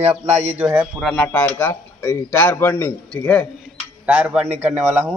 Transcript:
अपना ये जो है पुराना टायर का टायर बर्निंग, ठीक है, टायर बर्निंग करने वाला हूँ।